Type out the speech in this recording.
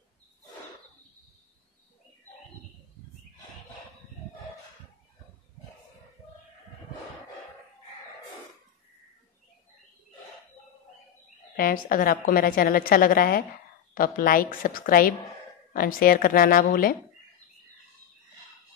Friends, अगर आपको मेरा चैनल अच्छा लग रहा है तो आप like, subscribe and share करना ना भूलें।